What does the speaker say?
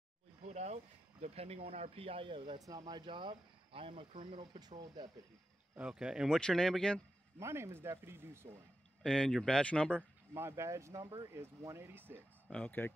Put out, depending on our PIO. That's not my job. I am a criminal patrol deputy. Okay, and what's your name again? My name is Deputy Dussoy. And your badge number? My badge number is 186. Okay.